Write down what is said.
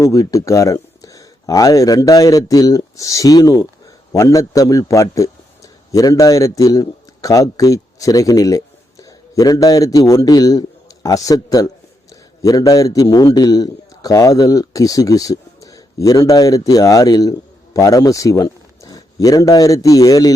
வீட்டுக்காரன். 2000இல் சீனு வண்ணத்தமிழ் பாட்டு. 2000இல் காக்கை சிறகினிலே. 2001இல் அசத்தல். 2003இல் காதல் கிசுகிசு. 2006இல் பரமசிவன். 2007இல்.